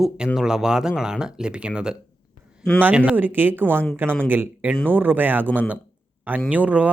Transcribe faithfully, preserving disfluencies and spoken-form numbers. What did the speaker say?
എന്നുള്ള വാദങ്ങളാണ് ലഭിക്കുന്നത്. നല്ലൊരു കേക്ക് വാങ്ങിക്കണമെങ്കിൽ എണ്ണൂറ് രൂപയാകുമെന്നും അഞ്ഞൂറ് രൂപ.